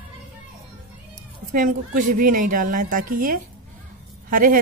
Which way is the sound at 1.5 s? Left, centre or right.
Right.